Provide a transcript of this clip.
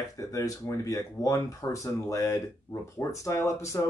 That there's going to be like one person led report style episode.